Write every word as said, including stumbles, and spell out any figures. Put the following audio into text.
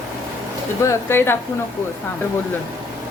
ते बघ, काही दाखवू नको, थांब बोललो.